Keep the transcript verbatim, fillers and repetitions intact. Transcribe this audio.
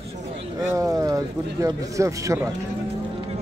آه قول لي بزاف الشراك.